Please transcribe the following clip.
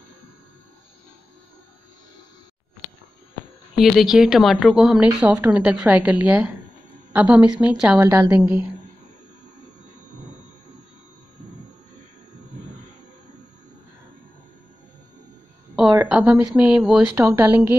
ये देखिए, टमाटरों को हमने सॉफ्ट होने तक फ्राई कर लिया है। अब हम इसमें चावल डाल देंगे। और अब हम इसमें वो स्टॉक डालेंगे।